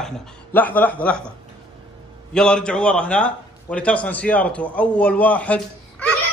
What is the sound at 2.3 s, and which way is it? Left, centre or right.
A man's voice, centre.